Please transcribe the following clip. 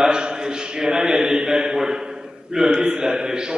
És kérem, engedjék meg, hogy külön tisztelettel és sok